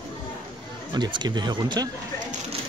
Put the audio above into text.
Und jetzt gehen wir hier runter.